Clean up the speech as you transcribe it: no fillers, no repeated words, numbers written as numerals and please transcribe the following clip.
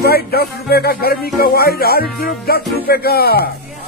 भाई 10 रुपए का गर्मी का वाइट हाल सिर्फ 10 रुपए का।